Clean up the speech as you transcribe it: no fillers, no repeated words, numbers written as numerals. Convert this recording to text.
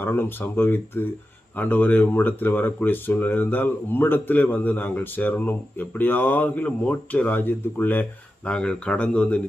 மரணம் சம்பவித்து ஆண்டவரே உம்மிடத்தில் வரக்கூடிய சூழ்நிலை இருந்தால் உம்மிடத்திலே வந்து நாங்கள் சேரணும். எப்படியாகிலும் மோட்ச ராஜ்யத்துக்குள்ளே நாங்கள் கடந்து வந்து.